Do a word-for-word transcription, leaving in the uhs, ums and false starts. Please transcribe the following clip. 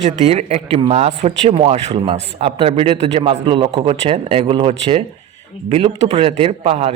প্রজাতির একটি মাছ হচ্ছে মহাশোল মাছ। আপনার ভিডিওতে যে মাছগুলো লক্ষ্য করছেন, এগুলো হচ্ছে বিলুপ্ত প্রজাতির পাহাড়ি।